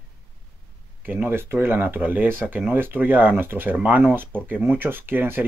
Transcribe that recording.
Que no destruya la naturaleza, que no destruya a nuestros hermanos, porque muchos quieren ser